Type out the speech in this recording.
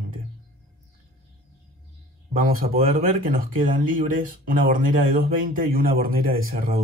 Vamos a poder ver que nos quedan libres una bornera de 220 y una bornera de cerradura.